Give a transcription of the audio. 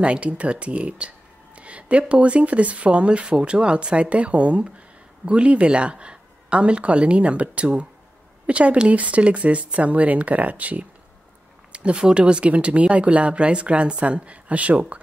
1938. They're posing for this formal photo outside their home, Guli Villa, Amil Colony number 2, which I believe still exists somewhere in Karachi. The photo was given to me by Gulabrai's grandson, Ashok.